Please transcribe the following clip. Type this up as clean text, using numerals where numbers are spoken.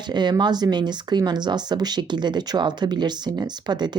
Malzemeniz, kıymanız azsa bu şekilde de çoğaltabilirsiniz. Patates.